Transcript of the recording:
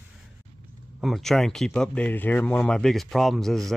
I'm gonna try and keep updated here. And one of my biggest problems is